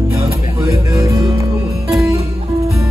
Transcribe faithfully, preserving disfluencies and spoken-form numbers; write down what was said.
Yang.